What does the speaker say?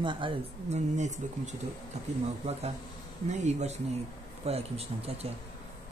Ale no nie sobie komuś to ta firma uwaga. No i właśnie po jakimś tam czasie.